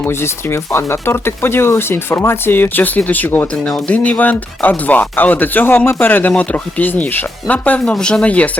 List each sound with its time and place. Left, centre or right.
0.0 s speech: left
3.4 s speech: left
6.3 s speech: left
7.9 s speech: centre